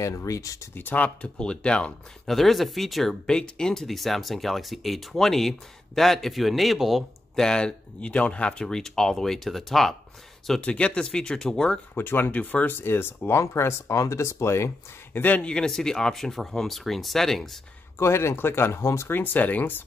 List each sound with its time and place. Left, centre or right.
0.0 s speech: left
0.7 s speech: left
2.2 s speech: centre
7.4 s speech: centre
10.6 s speech: centre
11.9 s speech: left
15.1 s speech: left
15.4 s speech: centre
17.9 s speech: left